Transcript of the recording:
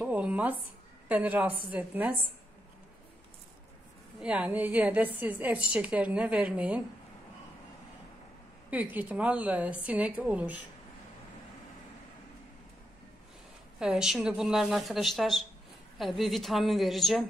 Olmaz. Beni rahatsız etmez. Yani yine de siz ev çiçeklerine vermeyin. Büyük ihtimal sinek olur. Şimdi bunların arkadaşlar bir vitamin vereceğim.